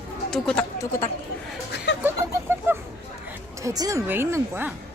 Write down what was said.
뚜구닥 뚜구닥. 돼지는 왜 있는 거야?